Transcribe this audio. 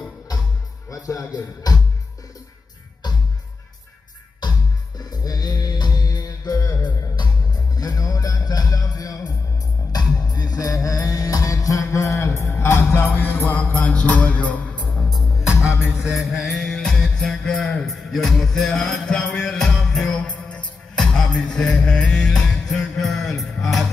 Watch out again. Hey girl, you know that I love you. He say, hey little girl, I will want control you. I me say, hey little girl, you know say I will love you. I me say, hey little girl, I